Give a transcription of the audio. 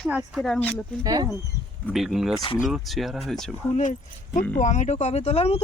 আজকের আর মূল্য তুলতে হবে না। বেগুন গাছগুলোর চেহারা হয়েছে ভালো। ফুলের টমেটো কবে তোলার মতো।